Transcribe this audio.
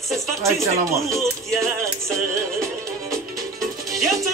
Să-ți fac cinste Aici la moară. cu viață. Viață.